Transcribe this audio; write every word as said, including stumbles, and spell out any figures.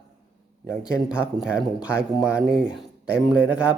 อย่างเช่นพระขุนแผนผงพายกุมารนี่เต็มเลยนะครับ